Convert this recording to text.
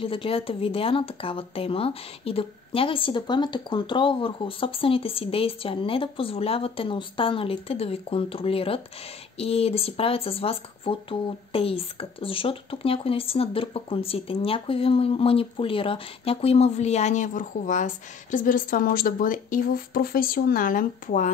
Да гледате видеа на такава тема и да някакси да поемете контрол върху собствените си действия, не да позволявате на останалите да ви контролират и да си правят с вас каквото те искат. Защото тук някой наистина дърпа конците, някой ви манипулира, някой има влияние върху вас. Разбира се, това може да бъде и в професионален план.